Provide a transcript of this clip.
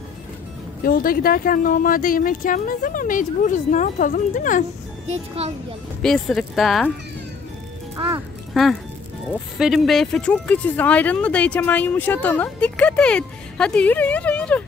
Yolda giderken normalde yemek yenmez ama mecburuz, ne yapalım değil mi? Geç kalmayalım. Bir ısırık daha. Aa. Heh. Aferin be Efe, çok güçlüsün. Ayranını da iç, hemen yumuşat onu. Dikkat et. Hadi yürü yürü yürü.